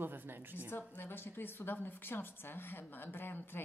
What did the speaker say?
Wewnętrznie. Wiesz co, właśnie tu jest cudowny w książce Brian.